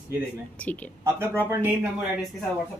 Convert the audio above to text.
ये देख लें। ठीक है। अपना proper name, number, address के साथ व्हाट्सएप।